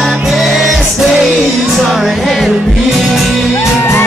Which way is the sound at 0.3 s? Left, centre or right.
Centre.